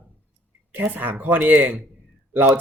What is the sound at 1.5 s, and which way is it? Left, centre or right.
Speech, centre.